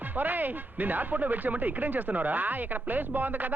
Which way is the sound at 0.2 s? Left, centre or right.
Right.